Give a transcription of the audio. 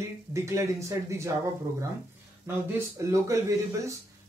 Declared inside the Java program. Now these local variables,